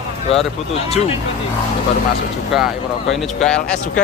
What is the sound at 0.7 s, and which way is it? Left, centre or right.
Speech, left.